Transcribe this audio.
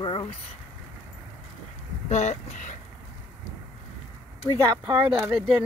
Gross. But we got part of it, didn't.